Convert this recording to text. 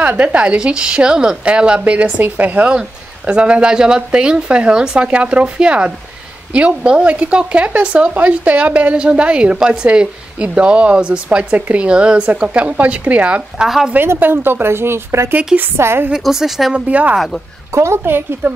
Ah, detalhe, a gente chama ela abelha sem ferrão, mas na verdade ela tem um ferrão, só que é atrofiado. E o bom é que qualquer pessoa pode ter a abelha jandaíra, pode ser idosos, pode ser criança, qualquer um pode criar. A Ravena perguntou pra gente pra que que serve o sistema bioágua. Como tem aqui também.